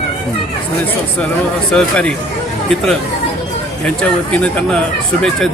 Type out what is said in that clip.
सर्व सहकारी मित्र यांच्या वतीनं त्यांना शुभेच्छा.